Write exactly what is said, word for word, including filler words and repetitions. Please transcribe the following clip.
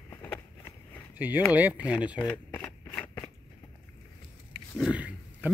See, your left hand is hurt. Come.